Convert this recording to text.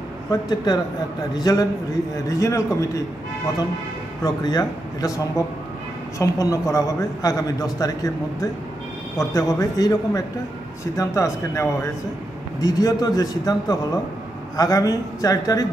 প্রত্যেকটার একটা regional committee গঠন প্রক্রিয়া এটা সম্ভব সম্পন্ন করা হবে, আগামী 10 তারিখের মধ্যে করতে হবে, এইরকম একটা সিদ্ধান্ত আজকে নেওয়া হয়েছে। দ্বিতীয়ত যে সিদ্ধান্ত হলো, আগামী 4 তারিখ।